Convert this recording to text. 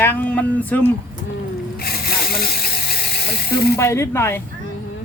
างมันซึม นะมันซึมไปนิดหน่อย อือฮึ